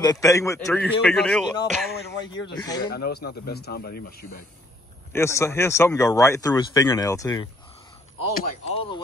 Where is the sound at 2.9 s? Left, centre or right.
Left.